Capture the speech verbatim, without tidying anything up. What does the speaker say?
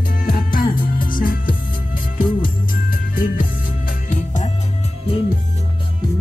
Delapan, satu, dua, tiga, empat, lima.